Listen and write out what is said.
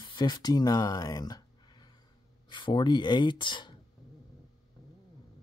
59, 48.